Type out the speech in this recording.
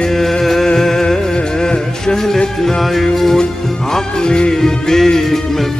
يا شهلة العيون عقلي بيك.